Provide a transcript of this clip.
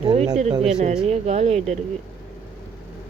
போயிட்டு இருக்கு, நிறைய காலி ஆகிட்டு இருக்கு.